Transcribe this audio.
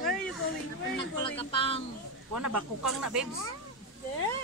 Where are you going? Where are you going? Nagpalagapang. Wala ba kukang na, babes? There.